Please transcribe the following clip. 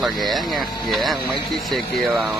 Là rẻ nha, rẻ hơn mấy chiếc xe kia là.